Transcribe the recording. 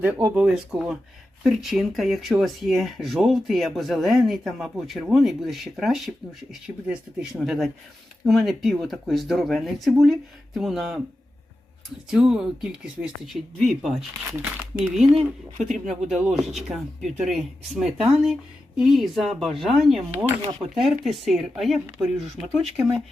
Обов'язково перчинка, якщо у вас є жовтий або зелений, там, або червоний, буде ще краще, тому що ще буде естетично виглядати. У мене пів такої здоровенної цибулі, тому на цю кількість вистачить дві пачечки мівіни. Потрібна буде ложечка півтори сметани. І за бажанням можна потерти сир. А я поріжу шматочками.